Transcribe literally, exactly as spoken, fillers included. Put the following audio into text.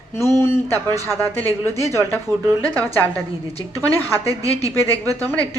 নুন, তারপরে সাদা তেল এগুলো দিয়ে জলটা ফুটে উঠলে তারপর চালটা দিয়ে দিচ্ছি। একটুখানি হাতে দিয়ে টিপে দেখবে তোমরা, একটু।